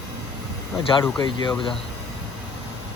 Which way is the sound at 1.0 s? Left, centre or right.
Centre.